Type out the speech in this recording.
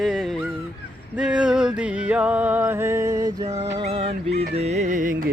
दिल दिया है जान भी देंगे.